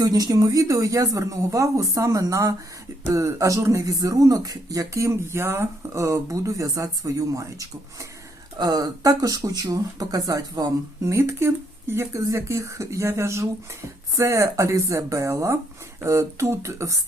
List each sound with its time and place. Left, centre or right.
0.0 s speech: right
8.5 s speech: right
11.0 s speech: right